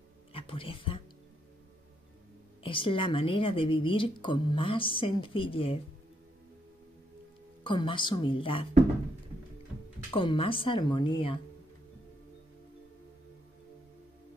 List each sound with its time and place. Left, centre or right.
0.3 s a sound: centre
2.6 s a woman's voice: centre
7.6 s speech: centre
10.1 s speech: centre